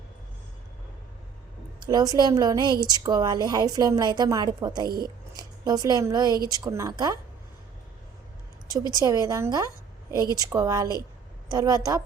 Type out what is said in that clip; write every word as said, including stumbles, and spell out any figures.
లో ఫ్లేమ్లోనే వేగించుకోవాలి, హై ఫ్లేమ్లో అయితే మాడిపోతాయి. లో ఫ్లేమ్లో వేగించుకున్నాక చూపించే విధంగా వేగించుకోవాలి. తర్వాత.